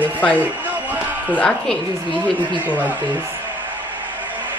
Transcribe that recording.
Fight, because I can't just be hitting people like this.